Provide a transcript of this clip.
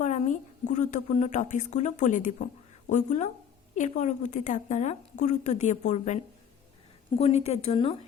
আমি গুরুত্বপূর্ণ টপিকসগুলো বলে দিব, ওইগুলো এর পরবর্তীতে আপনারা গুরুত্ব দিয়ে পড়বেন। গণিতের জন্য।